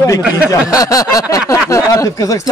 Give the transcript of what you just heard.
Узбеки едят. А ты в Казахстане.